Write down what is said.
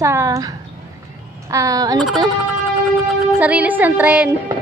Sa, ano to? Sa riles ng tren.